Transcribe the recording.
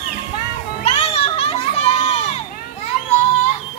¡Vamos, Oscar! ¡Vamos!